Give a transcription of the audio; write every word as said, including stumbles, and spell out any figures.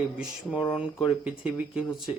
বিস্মরণ করে পৃথিবীকে হচ্ছে।